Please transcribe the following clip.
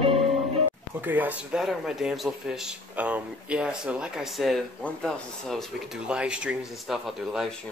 Okay guys, so that are my damselfish. Yeah, so like I said, 1,000 subs, we could do live streams and stuff. I'll do live streams.